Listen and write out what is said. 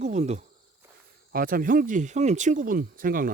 친구분도, 아 참, 형님 친구분 생각나.